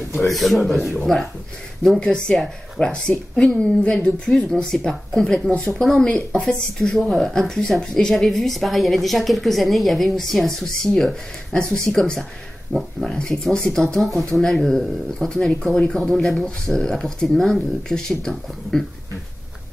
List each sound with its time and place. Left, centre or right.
0.1 s speech: centre
2.0 s speech: centre